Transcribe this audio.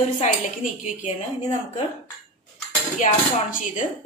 ഒരു സൈഡിലേക്ക് നീക്കി വെക്കുകയാണ്. ഇനി നമുക്ക് ഗ്യാസ് ഓൺ ചെയ്ത്